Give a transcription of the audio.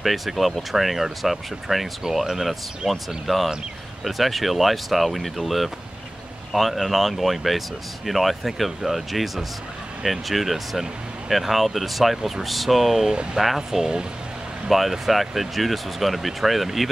Basic level training, our discipleship training school, and then it's once and done. But it's actually a lifestyle we need to live on an ongoing basis. You know, I think of Jesus and Judas and how the disciples were so baffled by the fact that Judas was going to betray them.